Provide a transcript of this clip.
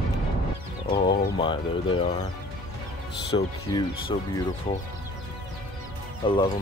Oh my, there they are. So cute, so beautiful. I love them.